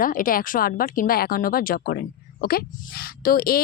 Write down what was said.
এটা 108 বার কিংবা 51 বার জপ করেন। ওকে, তো এই।